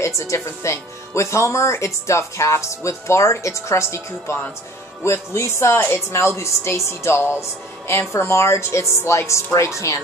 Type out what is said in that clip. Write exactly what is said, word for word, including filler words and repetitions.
It's a different thing. With Homer, it's Dove Caps. With Bart, it's Krusty Coupons. With Lisa, it's Malibu Stacy dolls. And for Marge, it's like spray can.